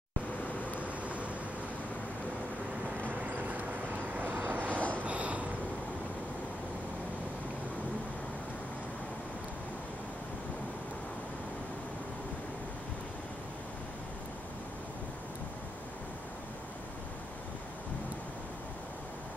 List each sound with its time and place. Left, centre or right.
0.7 s vehicle: right
3.0 s vehicle: right
5.0 s a sound: right